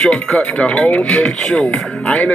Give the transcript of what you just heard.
Shortcut to hold and chew. I ain't.